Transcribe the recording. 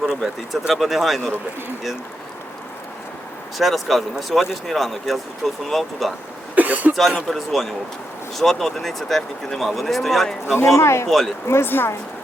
Робити. І це треба негайно робити. І ще раз кажу, на сьогоднішній ранок я телефонував туди, я спеціально перезвонював. Жодної одиниці техніки нема. Вони стоять на голому Немає. полі. Ми знаємо.